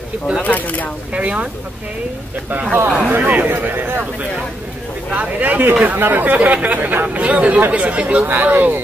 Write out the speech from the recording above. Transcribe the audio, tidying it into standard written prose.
Keep doing it. Carry on. Okay. The longest you can do.